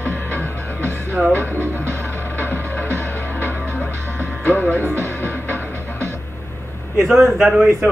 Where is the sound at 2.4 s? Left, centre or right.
Left.